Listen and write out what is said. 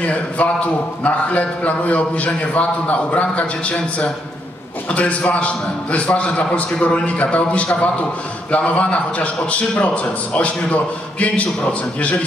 VAT-u na chleb, planuje obniżenie VAT-u na ubranka dziecięce. No to jest ważne dla polskiego rolnika. Ta obniżka VAT-u planowana chociaż o 3%, z 8 do 5%, jeżeli